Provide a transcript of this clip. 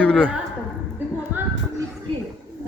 Лауреатом, дипломат міський.